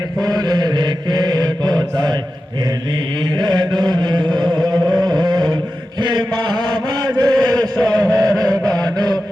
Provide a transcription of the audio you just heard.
ফুল রেখে কোথায় গেলি রে দুলদুল? খিমা মাঝে শহর বানু।